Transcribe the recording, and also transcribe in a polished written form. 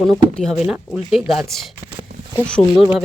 কোনো ক্ষতি হবে না, উল্টে গাছ খুব সুন্দরভাবে।